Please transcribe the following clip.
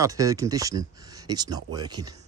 Hair conditioning. It's not working.